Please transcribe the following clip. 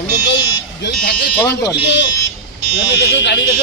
অন্য কেউ যদি থাকে, চেনা পরিচিত, এখানে রেখে গাড়ি রেখে।